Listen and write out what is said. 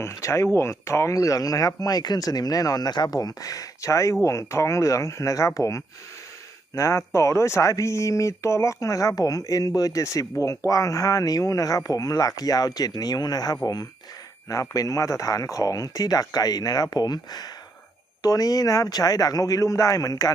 ใช้ห่วงทองเหลืองนะครับ ไม่ขึ้นสนิมแน่นอนนะครับผมใช้ห่วงทองเหลืองนะครับผม นะต่อด้วยสาย PE มีตัวล็อกนะครับผม N เบอร์ 70 วงกว้าง 5 นิ้วนะครับผมหลักยาว 7 นิ้วนะครับผม นะเป็นมาตรฐานของที่ดักไก่นะครับผม ตัวนี้นะครับใช้ดักนกอีลุ่มได้เหมือนกัน